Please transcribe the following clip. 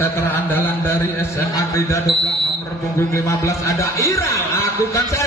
Terandalan dari SMA Krida Doblang nomor punggung 15 ada Ira, lakukan.